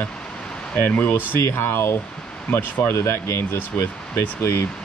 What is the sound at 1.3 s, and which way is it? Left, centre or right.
Speech, left.